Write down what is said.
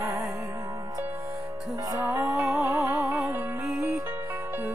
'Cause all of me.